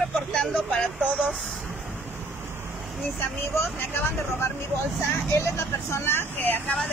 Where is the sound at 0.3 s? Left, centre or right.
Centre.